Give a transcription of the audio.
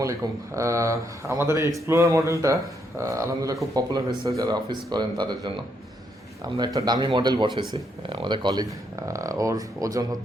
আলাইকুম। আমাদের এই এক্সপ্লোরার মডেলটা আলহামদুলিল্লাহ খুব পপুলার হয়েছে যারা অফিস করেন তাদের জন্য। আমরা একটা ডামি মডেল বসেছি, আমাদের কলিগ, ওর ওজন হচ্ছে।